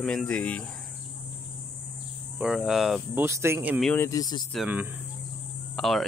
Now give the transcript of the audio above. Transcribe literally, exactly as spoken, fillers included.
D for uh, boosting immunity system. Our